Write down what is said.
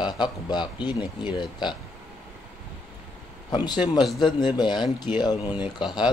हक बाकी नहीं रहता। हमसे मसदद ने बयान किया, उन्होंने कहा।